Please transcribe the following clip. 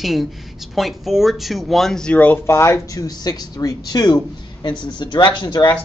Is 0.421052632, and since the directions are asking